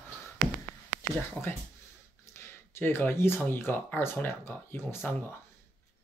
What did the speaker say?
就这样，OK。这个一层一个，二层两个，一共三个。